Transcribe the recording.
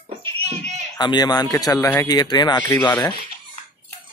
हम ये मान के चल रहे हैं कि ये ट्रेन आखिरी बार है।